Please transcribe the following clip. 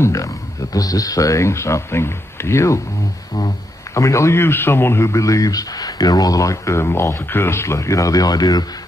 That this is saying something to you. I mean, are you someone who believes, you know, rather like Arthur Koestler, you know, the idea of